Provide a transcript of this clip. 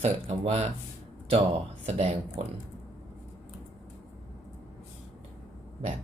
Search คำว่าจอแสดงผล แบบ